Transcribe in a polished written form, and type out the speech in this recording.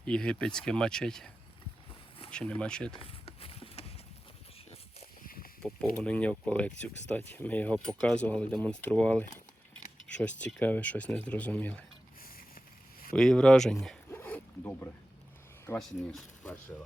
Єгипетське мачете. Чи не мачете? Поповнення в колекцію, кстати. Ми його показували, демонстрували. Щось цікаве, щось незрозуміле. Твої враження? Добре. Краще, ніж перший раз.